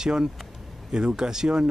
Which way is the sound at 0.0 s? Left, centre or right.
Centre.